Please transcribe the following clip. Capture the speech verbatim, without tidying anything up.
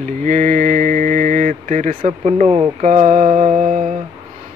लिए तेरे सपनों का।